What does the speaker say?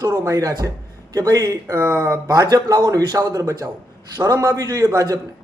માર્યા છે કે ભાઈ ભાજપ લાવો ને વિસાવદર બચાવો. શરમ આવી જોઈએ ભાજપને.